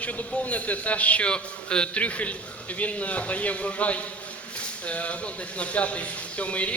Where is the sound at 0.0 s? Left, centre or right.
Left.